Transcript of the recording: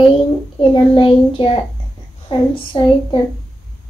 Laying in a manger, and so the